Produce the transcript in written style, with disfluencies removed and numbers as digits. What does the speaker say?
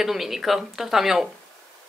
Duminică, tot am eu.